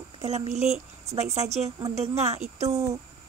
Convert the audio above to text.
Dalam bilik sebaik saja mendengar itu.